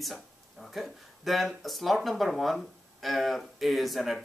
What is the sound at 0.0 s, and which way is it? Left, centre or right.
Speech, centre.